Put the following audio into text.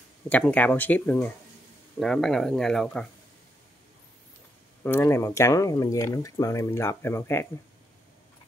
100k bao ship luôn nha. Nó bắt đầu ưng alo con. Cái này màu trắng, mình về mình không thích màu này mình lợp lại màu khác.